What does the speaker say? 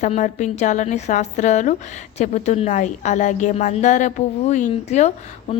సమర్పించాలని శాస్త్రాలు చెబుతున్నాయి. అలాగే మందార పువ్వు ఇంట్లో.